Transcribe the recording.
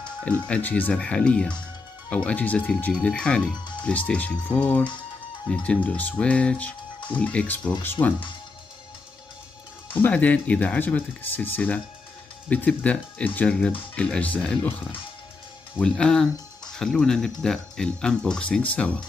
الأجهزة الحالية أو أجهزة الجيل الحالي، PlayStation 4، Nintendo Switch، وال Xbox 1. وبعدين إذا عجبتك السلسلة بتبدأ تجرب الأجزاء الأخرى. والآن خلونا نبدأ ال unboxing سوا.